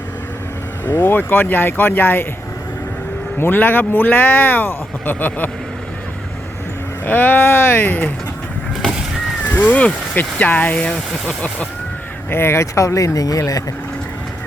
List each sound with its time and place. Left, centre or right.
0.9 s speech: left
3.3 s speech: left
7.0 s speech: left
9.5 s speech: left
12.3 s speech: left